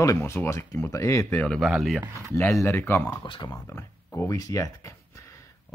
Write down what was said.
Oli mun suosikki, mutta E.T. oli vähän liian lällärikamaa, koska mä oon tämmönen kovis jätkä.